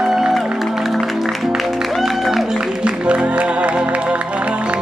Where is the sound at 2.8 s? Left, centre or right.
Right.